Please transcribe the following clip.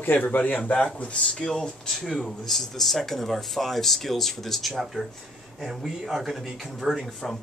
Okay everybody, I'm back with skill 2. This is the second of our 5 skills for this chapter, and we are going to be converting from